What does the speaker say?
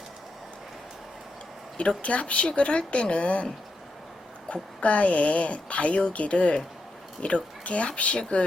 이렇게 합식을 할 때는 고가의 다육이를 이렇게 합식을.